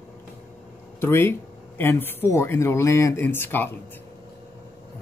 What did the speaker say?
3, and 4, and it'll land in Scotland.